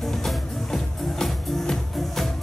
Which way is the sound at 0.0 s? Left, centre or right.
Centre.